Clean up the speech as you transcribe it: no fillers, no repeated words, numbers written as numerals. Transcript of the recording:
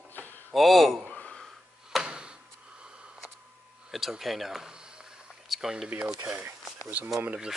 Oh! It's okay now. It's going to be okay. There was a moment of the